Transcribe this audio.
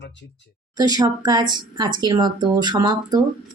তো সব কাজ আজকের মতো সমাপ্ত।